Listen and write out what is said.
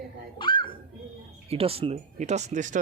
ఇటు వస్తుంది, ఇటు వస్తుంది.